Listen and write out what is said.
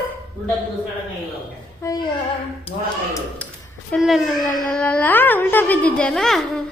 ಉಲ್ಟಾ ಬಿದ್ದು. ಅಯ್ಯೋ. ನೋಡಕ್ಕಾಗಿಲ್ಲ. ಇಲ್ಲ ಇಲ್ಲ ಇಲ್ಲ ಇಲ್ಲ ಇಲ್ಲ, ಉಲ್ಟಾ ಬಿದ್ದಿದ್ದೇನಾ?